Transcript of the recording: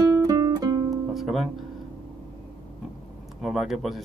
Nah, sekarang memakai posisi.